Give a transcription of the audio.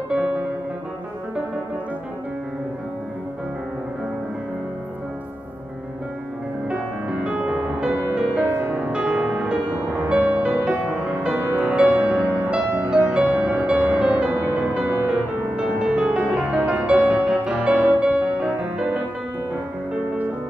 (no speech)